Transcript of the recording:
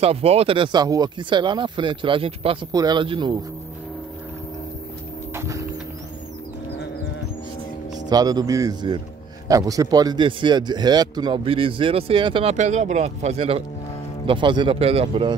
Essa volta dessa rua aqui sai lá na frente, lá a gente passa por ela de novo. Estrada do Birizeiro. É, você pode descer reto no Birizeiro ou você entra na Pedra Branca, da Fazenda Pedra Branca.